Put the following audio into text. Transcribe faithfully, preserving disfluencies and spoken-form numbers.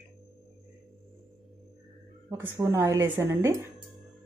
ఒక spoon oil వేసానండి.